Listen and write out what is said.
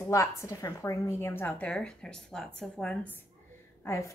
Lots of different pouring mediums out there. There's lots of ones. I've